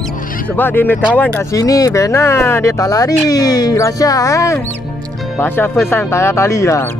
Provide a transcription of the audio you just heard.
Sebab dia punya kawan kat sini, Vena, dia tak lari. Basha eh. Basha first time tak payah tali lah.